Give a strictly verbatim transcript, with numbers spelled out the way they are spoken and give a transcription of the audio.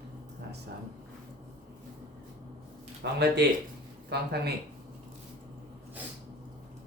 ห้าสาม ฟังเลยเจฟังทางนี้